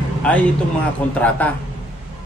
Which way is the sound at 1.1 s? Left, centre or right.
Centre.